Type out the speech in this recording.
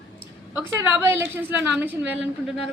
ఒకసారి రాబోయే ఎలక్షన్స్లో నామినేషన్ వేయాలనుకుంటున్నారు.